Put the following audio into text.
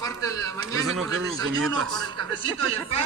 Por eso no cargo con nietas. Con el cafecito y el pan.